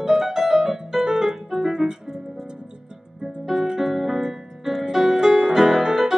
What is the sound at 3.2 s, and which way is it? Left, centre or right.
Keyboard, centre.